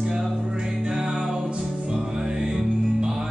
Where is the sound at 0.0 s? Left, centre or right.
Centre.